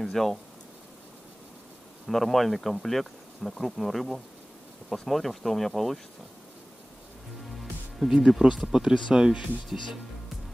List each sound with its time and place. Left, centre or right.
0.0 s speech: centre
2.0 s speech: centre
8.1 s speech: centre